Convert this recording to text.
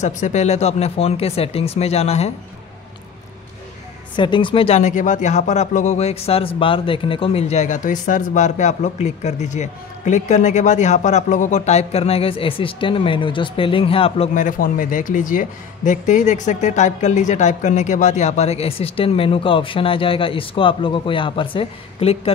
सबसे पहले तो अपने फ़ोन के सेटिंग्स में जाना है। सेटिंग्स में जाने के बाद यहाँ पर आप लोगों को एक सर्च बार देखने को मिल जाएगा, तो इस सर्च बार पे आप लोग क्लिक कर दीजिए। क्लिक करने के बाद यहाँ पर आप लोगों को टाइप करना है असिस्टेंट मेनू, जो स्पेलिंग है आप लोग मेरे फ़ोन में देख लीजिए, देखते ही देख सकते हैं, टाइप कर लीजिए। टाइप करने के बाद यहाँ पर एक असिस्टेंट मेनू का ऑप्शन आ जाएगा, इसको आप लोगों को यहाँ पर से क्लिक कर।